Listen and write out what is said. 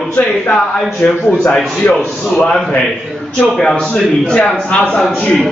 最大安全负载只有15安培，就表示你这样插上去。